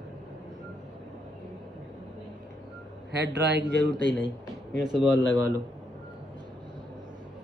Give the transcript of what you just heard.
Hair dry की जरूरत ही नहीं, ऐसे बाल लगा लो।